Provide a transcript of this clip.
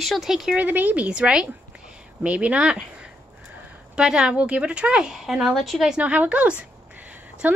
She'll take care of the babies, right? Maybe not. But we'll give it a try, and I'll let you guys know how it goes. Till